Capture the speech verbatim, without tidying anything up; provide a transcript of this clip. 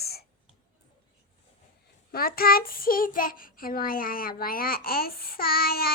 Matati de hemaya baya esaya.